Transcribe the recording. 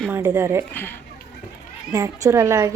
ಮಾಡಿದ್ದಾರೆ. ನ್ಯಾಚುರಲ್ ಆಗಿ.